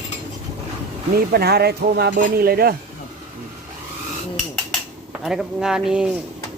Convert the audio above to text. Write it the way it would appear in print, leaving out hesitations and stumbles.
มีปัญหาอะไรโทรมาเบอร์นี้เลยเด้อ อะไรกับงานนี้